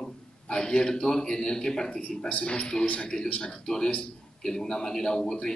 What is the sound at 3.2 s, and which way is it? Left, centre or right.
Speech, left.